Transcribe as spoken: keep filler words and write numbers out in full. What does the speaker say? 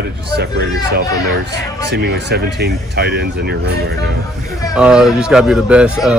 How did you separate yourself when there's seemingly seventeen tight ends in your room right now? Uh, you just gotta be the best. Uh,